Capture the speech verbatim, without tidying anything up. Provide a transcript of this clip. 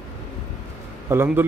अल्हम्दुलिल्लाह।